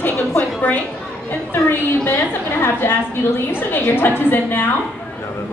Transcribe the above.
Take a quick break. In 3 minutes, I'm going to have to ask you to leave, so get your touches in now.